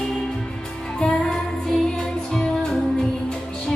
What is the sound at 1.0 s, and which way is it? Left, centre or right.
Music, centre.